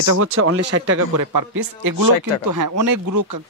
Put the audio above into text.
এটা হচ্ছে অনলি 60 টাকা করে পার পিস। এগুলো কিন্তু হ্যাঁ অনেকগুলো